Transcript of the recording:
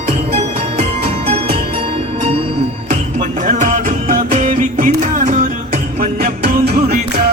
മഞ്ഞളാടുന്ന ദേവിക്ക് ഞാനൊരു മഞ്ഞപ്പൂങ്കുറി.